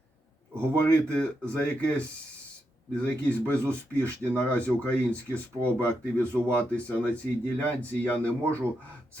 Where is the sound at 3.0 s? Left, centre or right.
Centre.